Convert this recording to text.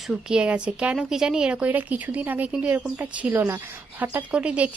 শুকিয়ে গেছে। কেন কি জানি এরকম, এটা কিছুদিন আগে কিন্তু এরকমটা ছিল না, হঠাৎ করেই দেখছি।